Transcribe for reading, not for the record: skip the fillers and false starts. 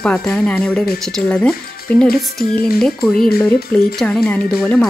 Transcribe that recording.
പാത്രമാണ് ഞാനിവിടെ വെച്ചിട്ടുള്ളത്. പിന്നെ ഒരു സ്റ്റീലിന്റെ കുഴിയുള്ളൊരു പ്ലേറ്റാണ് ഞാനിതുപോലെ.